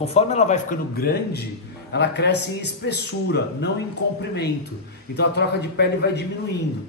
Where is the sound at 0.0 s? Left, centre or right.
Centre.